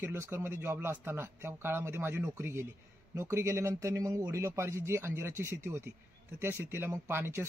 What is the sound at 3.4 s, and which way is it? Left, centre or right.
Speech, right.